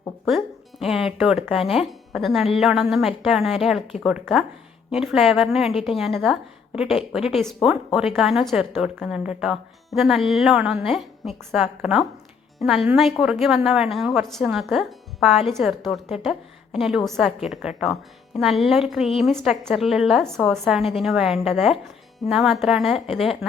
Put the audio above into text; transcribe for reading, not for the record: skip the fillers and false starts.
ഉപ്പ് ഇട്ട് കൊടുക്കാൻ. അത് നല്ലോണം ഒന്ന് മെൽറ്റാവണ വരെ ഇളക്കി കൊടുക്കുക. ഇനി ഒരു ഫ്ലേവറിന് വേണ്ടിയിട്ട് ഞാനിതാ ഒരു ടീസ്പൂൺ ഒറിഗാനോ ചേർത്ത് കൊടുക്കുന്നുണ്ട് കേട്ടോ. ഇത് നല്ലോണം ഒന്ന് മിക്സ് ആക്കണം. നന്നായി കുറുകി വന്നാൽ വേണമെങ്കിൽ കുറച്ച് നിങ്ങൾക്ക് പാല് ചേർത്ത് കൊടുത്തിട്ട് അതിനെ ലൂസാക്കി എടുക്കുക കേട്ടോ. നല്ലൊരു ക്രീമി സ്ട്രക്ചറിലുള്ള സോസാണ് ഇതിന് വേണ്ടത്. എന്നാൽ മാത്രമാണ് ഇത്.